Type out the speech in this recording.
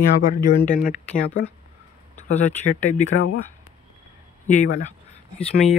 यहाँ पर जॉइंट नट के यहाँ पर थोड़ा सा छेद टाइप दिख रहा होगा, यही वाला, इसमें ये।